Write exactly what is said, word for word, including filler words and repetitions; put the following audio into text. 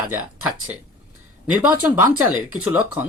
তাজা থাকছে। নির্বাচন বানচালের কিছু লক্ষণ।